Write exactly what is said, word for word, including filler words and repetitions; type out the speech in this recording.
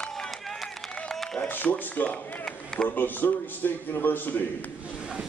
At shortstop from Missouri State University,